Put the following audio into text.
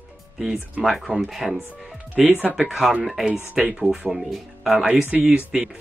These Micron pens. These have become a staple for me. I used to use the